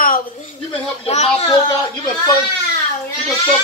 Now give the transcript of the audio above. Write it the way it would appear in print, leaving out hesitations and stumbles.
You been helping your mom poke out. You been fucking.